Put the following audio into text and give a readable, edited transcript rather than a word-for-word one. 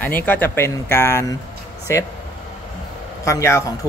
อันนี้ก็จะเป็นการเซต ความยาวของ